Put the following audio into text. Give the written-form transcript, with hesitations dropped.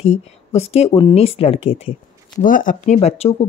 थी, उसके 19 लड़के थे। वह अपने बच्चों को।